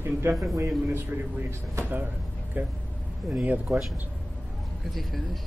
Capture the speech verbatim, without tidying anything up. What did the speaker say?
Indefinitely administratively extended. All right, okay. Any other questions? Is he finished?